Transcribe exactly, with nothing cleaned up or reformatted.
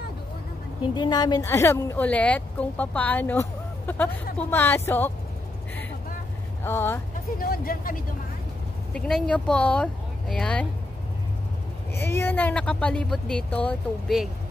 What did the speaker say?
Hindi namin alam ulit kung papaano pumasok. Oh. Kasi noon dyan kami dumaan. Tignan nyo po. Ayan. Yun ang nakapalibot dito, tubig.